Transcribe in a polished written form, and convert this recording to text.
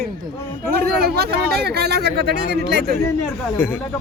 3 దినాలు ఉపవాసం ఉంటే ఇక కైలాసం కొత్తడు, ఇక ఇట్లా అవుతుంది.